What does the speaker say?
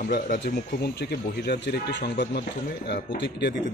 আমরা রাজ্যের মুখ্যমন্ত্রীকে বহির্রাজ্যের একটি সংবাদ মাধ্যমে প্রতিক্রিয়া দিতে।